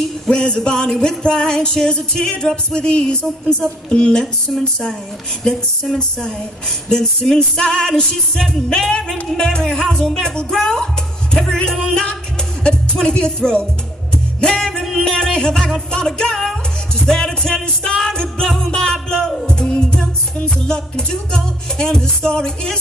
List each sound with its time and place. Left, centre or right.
0.3 s music: left
4.5 s a sound: centre
5.4 s music: centre
14.5 s music: centre
15.0 s music: left